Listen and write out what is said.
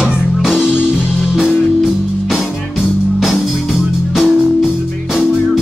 I really like Fleetwood Mac, Stevie Nicks, Fleetwood, the bass player.